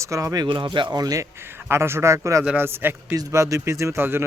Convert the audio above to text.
করা হবে। এগুলো হবে অনলি 1800 টাকা করে। আর যারা এক পিস বা দুই পিস নেবে তাদের জন্য।